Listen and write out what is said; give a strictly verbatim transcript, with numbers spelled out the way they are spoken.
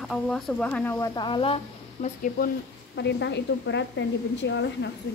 Allah Subhanahu wa taala meskipun perintah itu berat dan dibenci oleh nafsu.